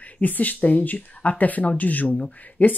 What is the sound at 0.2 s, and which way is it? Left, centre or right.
Speech, left.